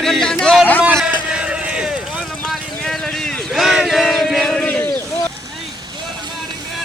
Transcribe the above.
બોલ મારી મેલડી. જય જય મેલડી.